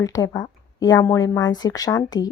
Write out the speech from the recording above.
ठेवा. यामुळे मानसिक शांती.